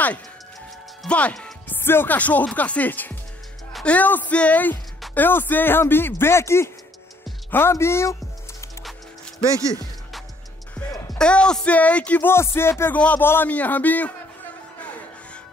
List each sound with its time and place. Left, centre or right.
1.0 s speech: centre; by 6.7 s left
7.7 s music: left
11.1 s speech: centre
12.3 s speech: left
13.0 s speech: centre